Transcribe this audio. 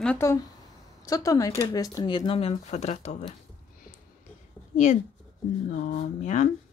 No to co to najpierw jest ten jednomian kwadratowy? Jednomian.